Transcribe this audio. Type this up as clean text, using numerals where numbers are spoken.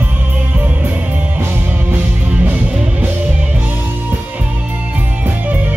(no speech)